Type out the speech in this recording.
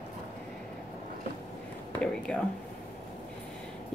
There we go.